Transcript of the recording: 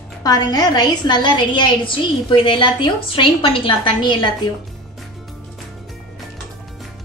பாருங்க, ரைஸ் நல்லா ரெடி ஆயிடுச்சு. இப்போ இதை எல்லாத்தையும் ஸ்ட்ரெயின் பண்ணிக்கலாம், தண்ணி எல்லாத்தையும்.